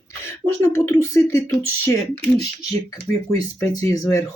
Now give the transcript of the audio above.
Можна потрусити тут ще, ну, ще якоїсь спеції зверху.